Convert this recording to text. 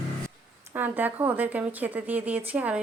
আর দেখো ওদেরকে আমি খেতে দিয়ে দিয়েছি। আর।